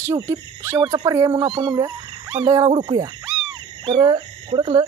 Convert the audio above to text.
शेवटी शेवटचा पर्याय म्हणून आपण म्हणूया, म्हणलं याला हुडकूया. तर हुडकलं.